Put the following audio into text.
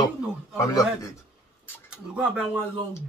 Family of eight. We go and buy one long.